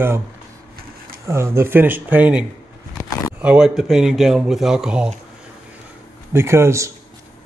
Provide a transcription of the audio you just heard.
The finished painting. I wiped the painting down with alcohol because